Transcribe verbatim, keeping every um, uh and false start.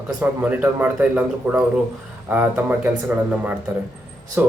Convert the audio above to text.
ಅಕಸ್ಮಾತ್ ಮಾನಿಟರ್ ಮಾಡ್ತಾ ಇಲ್ಲ ಅಂದರೂ ಕೂಡ ಅವರು ತಮ್ಮ ಕೆಲಸಗಳನ್ನು ಮಾಡ್ತಾರೆ. ಸೊ.